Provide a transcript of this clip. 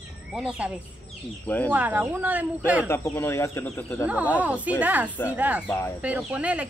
Vos lo sabés. Bueno, cada uno de mujer. Pero tampoco no digas que no te estoy dando gasto, No, sí das, pues, o sea, sí das. Vaya, pero ponele.